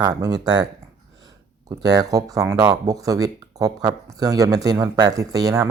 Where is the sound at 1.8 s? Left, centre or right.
Centre.